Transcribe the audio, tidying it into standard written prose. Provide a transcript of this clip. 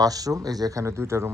Washroom, এই যে এখানে দুইটা রুম।